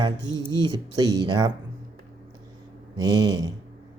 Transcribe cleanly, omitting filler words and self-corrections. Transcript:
ที่ 24 นะครับ นี่